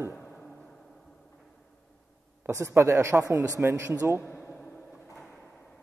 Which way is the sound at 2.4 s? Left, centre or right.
Right.